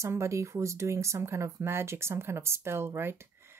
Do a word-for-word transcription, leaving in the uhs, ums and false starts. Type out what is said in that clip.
Somebody who's doing some kind of magic, some kind of spell, right?